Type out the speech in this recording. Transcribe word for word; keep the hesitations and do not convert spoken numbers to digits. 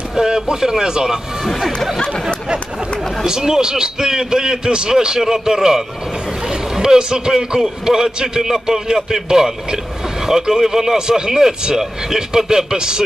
Э, буферная зона. Зможеш ти її доїти з вечора до ранку, без зупинку багатіти, наповняти банки. А коли вона загнеться і впаде без.